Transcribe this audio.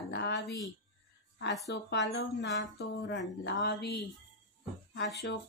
લાવી, આસોપાલવના તોરણ લાવી, આસો.